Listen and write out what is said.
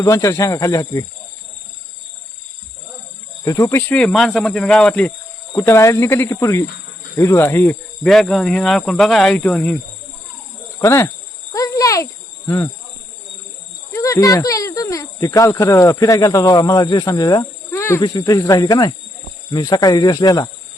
दोन चार शेंगा खाल्ली हातली. ते तू पिशवी माणसं म्हणते ना गावातली, कुठं बाहेर निघाली की पूर्वी हे तुला ही बॅग ही अडकून बघा आयटन ही का नाही? कसले आहेत? हम्म. तिकडं टाकलेले तुम्ही. ते काल खरं फिरायला गेलता तेव्हा मला ड्रेस आणलेला, ते पिशवी तशीच राहिली का नाही? मी सकाळी ड्रेस लिहिला.